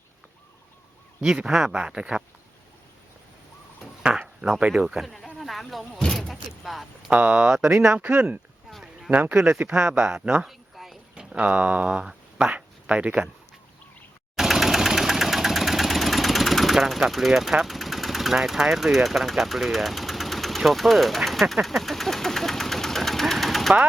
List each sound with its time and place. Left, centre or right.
1.5 s speech: centre
1.7 s speech: centre
4.1 s a sound: centre
4.7 s speech: centre
5.0 s a sound: centre
7.1 s speech: right
7.4 s speech: centre
7.9 s speech: right
9.6 s speech: right
10.4 s a sound: centre
11.1 s a sound: centre
11.4 s speech: right
14.3 s engine: centre